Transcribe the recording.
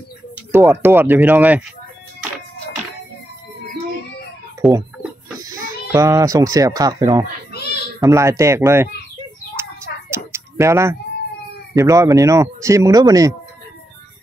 ຕວດໆຢູ່ພີ່ນ້ອງເອີຍ. ພຸ້ນ ປ້າ ຊົງແຊບຄັກພີ່ນ້ອງ ນ້ຳລາຍແຕກເລີຍ. ແລ້ວລະ ຮຽບຮ້ອຍບັດນີ້ເນາະ ຊີມເບິ່ງເດີບັດນີ້.